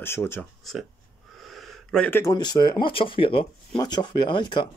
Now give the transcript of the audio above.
I showed you. See. Right, I'll get going just now. I'm chuffed with it though. I'm chuffed with it. I like it.